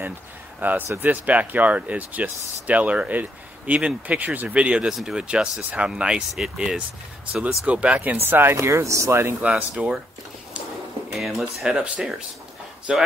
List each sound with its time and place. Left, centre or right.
0.6 s speech: right
4.8 s speech: centre
7.6 s speech: centre
8.2 s speech: right
8.5 s speech: right
9.4 s speech: right
11.1 s speech: centre
12.9 s speech: centre